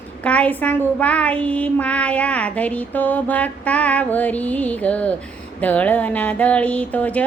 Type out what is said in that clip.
काय सांगू बाई माया धरितो भक्तावरी ग, दळण दळीतो.